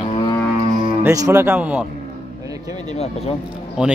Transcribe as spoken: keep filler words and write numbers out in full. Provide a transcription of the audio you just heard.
Nechi pul ekan bu mol? O'n ikki ming deyman, akajon.